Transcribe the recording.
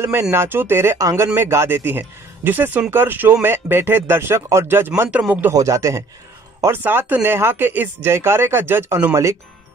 मैं नाचूं तेरे आंगन में गा देती हैं, जिसे सुनकर शो में बैठे दर्शक और जज मंत्रमुग्ध हो जाते हैं। और साथ नेहा के इस जयकारे का जज अनु मलिक।